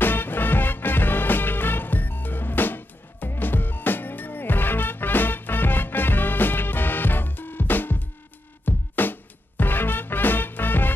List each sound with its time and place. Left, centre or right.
0.0 s music: left